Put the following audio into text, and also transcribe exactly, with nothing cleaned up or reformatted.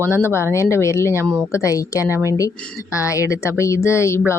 പോകുന്നെന്ന് പറഞ്ഞതിന്റെ പേരിൽ ഞാൻ മോൾക്ക് തയ്ക്കാൻ വേണ്ടി എടുത്തപ്പോൾ ഇത് ഈ ബ്ലൗസ്.